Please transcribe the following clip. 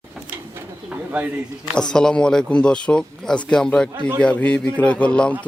আসসালামু আলাইকুম দর্শক, আজকে আমরা একটি গাভী বিক্রয় করলাম।